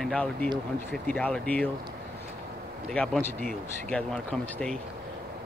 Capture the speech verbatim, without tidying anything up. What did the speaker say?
Dollar deal, hundred fifty dollar deal. They got a bunch of deals. You guys wanna come and stay?